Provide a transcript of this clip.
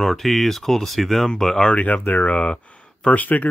Ortiz, cool to see them, but I already have their first figure.